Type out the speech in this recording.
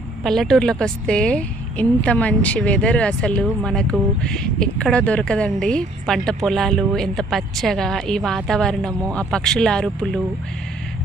పల్లెటూరులోకి వస్తే ఇంత మంచి వెదర్ అసలు మనకు ఎక్కడ దొరకదండి. పంట పొలాలు ఎంత పచ్చగా, ఈ వాతావరణము, ఆ పక్షుల అరుపులు.